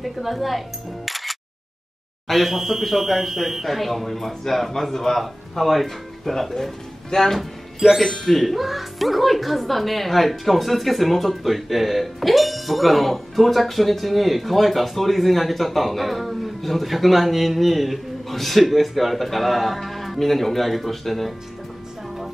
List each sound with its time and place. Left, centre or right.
0.0 s speech: centre